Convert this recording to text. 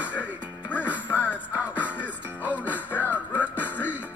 Day when he finds out his only guarantee.